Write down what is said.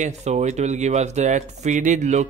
So it will give us that faded look.